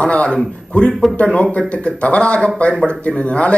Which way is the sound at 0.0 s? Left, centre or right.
Left.